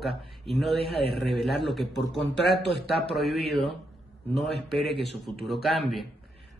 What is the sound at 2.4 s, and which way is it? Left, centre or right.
Speech, left.